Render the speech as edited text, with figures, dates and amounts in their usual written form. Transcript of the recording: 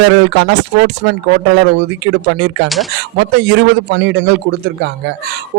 வீரர்களுக்கான ஸ்போர்ட்ஸ்மேன் கோட்டாளர் ஒதுக்கீடு பண்ணியிருக்காங்க. மொத்தம் 20 பணியிடங்கள் கொடுத்துருக்காங்க.